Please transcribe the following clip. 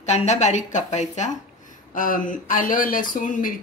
कांदा बारीक कापायचा. आलं, लसूण, मिरची.